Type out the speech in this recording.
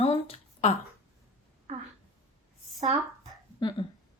A. Sap. Mm-mm.